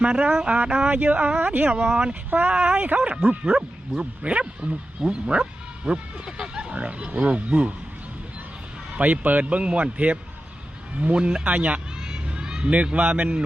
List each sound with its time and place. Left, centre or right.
0.0 s speech: right
0.5 s speech: right
9.0 s speech: right
12.0 s crowd: centre
12.7 s speech: right